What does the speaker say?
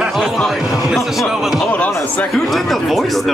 Oh my, Mr. Snow would Hold on a second. Who did the voice though?